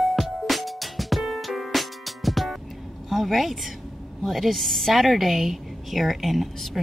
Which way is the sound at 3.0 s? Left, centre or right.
Centre.